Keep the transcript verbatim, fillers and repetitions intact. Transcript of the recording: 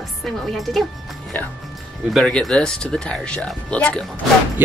And what we had to do. Yeah. We better get this to the tire shop. Let's Yep. go.